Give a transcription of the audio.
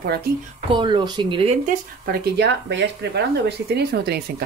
Por aquí con los ingredientes para que ya vayáis preparando a ver si tenéis o no tenéis en casa.